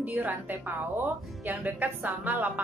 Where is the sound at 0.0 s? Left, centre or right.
Right.